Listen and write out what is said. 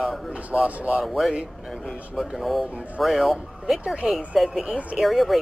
He's lost a lot of weight, and he's looking old and frail. Victor Hayes says the East Area